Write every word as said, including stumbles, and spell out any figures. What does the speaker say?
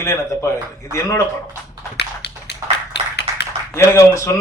நான் தப்பாக நினைக்கிறேன். இது என்னோட படம். எனக்கு அவங்க சொன்ன.